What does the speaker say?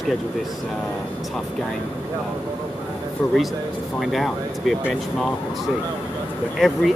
Scheduled this tough game for a reason, to find out, to be a benchmark and see. But every